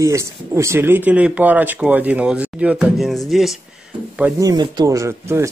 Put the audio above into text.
Есть усилителей парочку, один вот идет, один здесь. Под ними тоже. То есть.